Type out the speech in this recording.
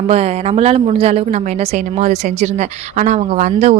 நம்மளால் முடிஞ்ச அளவுக்கு நம்ம என்ன செய்யணுமோ அதை செஞ்சுருந்தேன். ஆனால் அவங்க வந்த